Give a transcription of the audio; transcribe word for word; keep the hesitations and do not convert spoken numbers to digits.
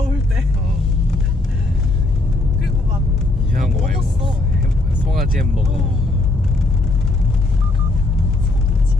더울 때. 어. 그리고 막 이상한 거 많이 먹었어. 먹었어. 햄, 송아지 햄버거. 어.